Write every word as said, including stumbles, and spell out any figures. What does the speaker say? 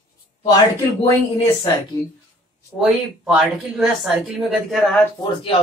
Particle going in a circle, कोई particle जो है सर्किल में गति कर रहा है तो फोर्स की।